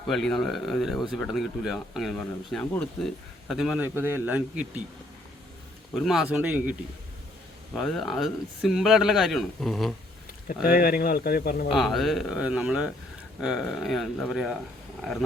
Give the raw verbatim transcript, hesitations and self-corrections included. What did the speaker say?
Welding എന്നുള്ള divorce പെട്ടെന്ന് കിട്ടൂല അങ്ങനെ പറഞ്ഞു. പക്ഷെ ഞാൻ കൊടുത്ത്, സത്യം പറഞ്ഞാൽ ഇപ്പോൾ ഇത് എല്ലാം എനിക്ക് കിട്ടി. ഒരു മാസം കൊണ്ട് എനിക്ക് കിട്ടി. അപ്പോൾ അത് അത് സിമ്പിളായിട്ടുള്ള കാര്യമാണ്. തെറ്റായ കാര്യങ്ങൾ ആൾക്കാർ പറഞ്ഞു. ആ, അത് നമ്മൾ എന്താ പറയുക, എറണാകുളം.